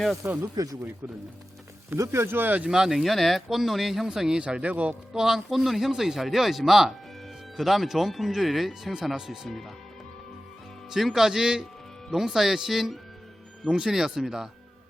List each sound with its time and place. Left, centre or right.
0.2 s speech: right
1.9 s speech: right
2.6 s speech: centre
3.0 s speech: centre
4.4 s speech: right
4.6 s a man's voice: right
5.1 s speech: centre
9.1 s speech: centre
9.5 s speech: centre
10.8 s speech: centre
13.7 s speech: right